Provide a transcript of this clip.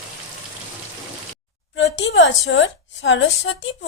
প্রতি বছর সরস্বতী।